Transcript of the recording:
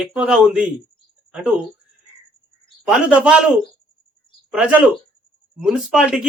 ఎక్కువగా ఉంది అంటూ పలు దఫాలు ప్రజలు మున్సిపాలిటీకి.